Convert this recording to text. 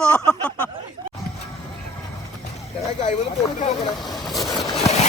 കൈവന്ന് പൊട്ടി നോക്കണേ.